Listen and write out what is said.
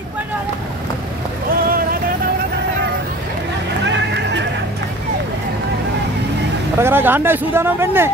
වටකරා ගහන්නයි සූදානම් වෙන්නේ.